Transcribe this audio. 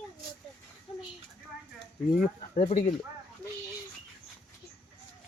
അയ്യോ, അതേ പിടിക്കില്ല.